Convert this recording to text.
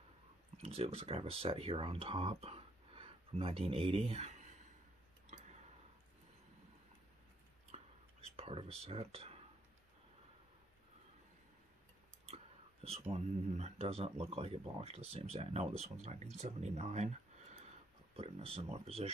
Let's see, it looks like I have a set here on top from 1980. Just part of a set. This one doesn't look like it belongs to the same set. No, this one's 1979. I'll put it in a similar position.